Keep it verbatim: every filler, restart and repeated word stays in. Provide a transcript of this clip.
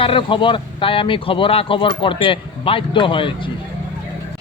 খবর, তাই আমি খবরাখবর করতে বাধ্য হয়েছি।